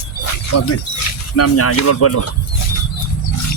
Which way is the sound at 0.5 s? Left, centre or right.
Left.